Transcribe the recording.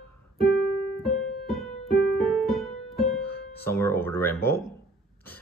Somewhere Over the Rainbow.